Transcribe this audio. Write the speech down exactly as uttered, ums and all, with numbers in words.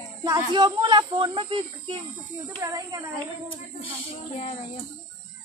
Na jiyo mola phone ma pi ke tu tu.